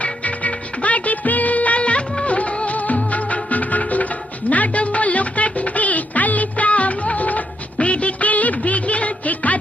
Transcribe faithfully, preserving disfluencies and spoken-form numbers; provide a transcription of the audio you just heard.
బడి పిల్లలము నడుములు కట్టి కలిసాము, పిడికిలి బిగిల్చి.